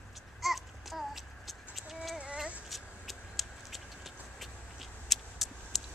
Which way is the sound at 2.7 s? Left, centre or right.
Centre.